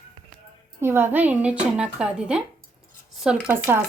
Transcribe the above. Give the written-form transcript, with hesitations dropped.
ಇವಾಗ ಎಣ್ಣೆ ಚೆನ್ನಾಗಿ ಕಾದಿದೆ. ಸ್ವಲ್ಪ ಸಾಸಿವೆ.